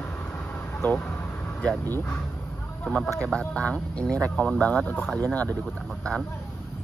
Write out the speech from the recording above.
Tuh, jadi cuma pakai batang. Ini rekomen banget untuk kalian yang ada di hutan-hutan.